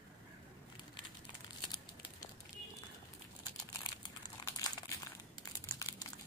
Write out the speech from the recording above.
(no speech)